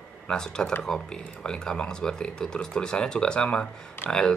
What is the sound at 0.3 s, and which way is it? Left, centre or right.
Speech, centre.